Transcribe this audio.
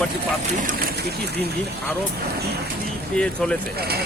পাত্রী এটি দিন দিন আরও বৃদ্ধি পেয়ে চলেছে।